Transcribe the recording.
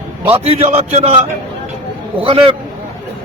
বাতি জ্বালাচ্ছে না ওখানে।